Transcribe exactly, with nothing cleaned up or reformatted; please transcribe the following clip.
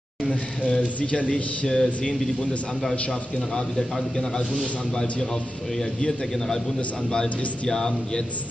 Äh, sicherlich äh, sehen, wie die Bundesanwaltschaft, General, wie der Generalbundesanwalt hierauf reagiert. Der Generalbundesanwalt ist ja jetzt